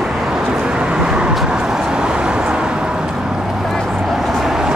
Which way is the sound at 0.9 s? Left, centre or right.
Centre.